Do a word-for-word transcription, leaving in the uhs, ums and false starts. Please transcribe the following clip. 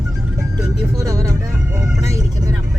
Twenty four അവർ അവിടെ open ആയിരിക്കുന്ന ഒരു.